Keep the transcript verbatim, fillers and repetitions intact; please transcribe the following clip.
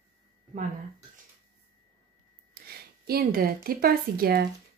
Mana. Endi tepasiga.